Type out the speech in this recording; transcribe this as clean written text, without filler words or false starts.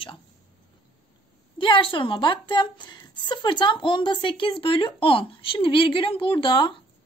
Diğer soruma baktım. 0 tam onda 8 bölü 10. Şimdi virgülüm burada.